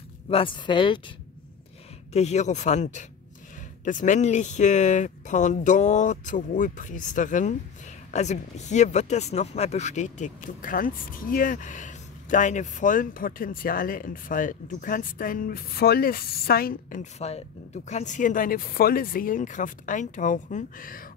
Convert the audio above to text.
Was fällt? Der Hierophant. Das männliche Pendant zur Hohepriesterin. Also hier wird das nochmal bestätigt. Du kannst hier deine vollen Potenziale entfalten. Du kannst dein volles Sein entfalten. Du kannst hier in deine volle Seelenkraft eintauchen.